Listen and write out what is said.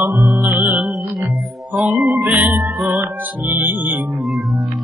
동백꽃이.